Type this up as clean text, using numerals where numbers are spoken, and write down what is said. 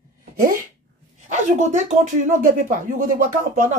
Eh? As you go dey country, you no get paper. You go dey waka up and down.